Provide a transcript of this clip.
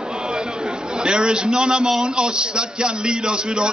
There is none among us that can lead us without.